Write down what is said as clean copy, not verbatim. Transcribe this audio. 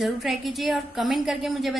जरूर ट्राई कीजिए और कमेंट करके मुझे।